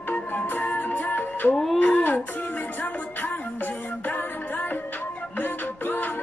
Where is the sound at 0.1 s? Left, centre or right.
Left.